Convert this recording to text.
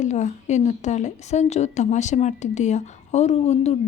ಇಲ್ವಾ ಎನ್ನುತ್ತಾಳೆ. ಸಂಜು, ತಮಾಷೆ ಮಾಡ್ತಿದ್ದೀಯಾ? ಅವರು ಒಂದು.